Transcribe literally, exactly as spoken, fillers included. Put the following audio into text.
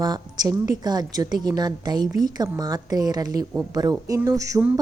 ಚಂಡಿಕಾ ಜೊತೆಗಿನ ದೈವಿಕ ಮಾತ್ರೆಯರಲ್ಲಿ ಒಬ್ಬರು. ಇನ್ನು ಶುಂಭ.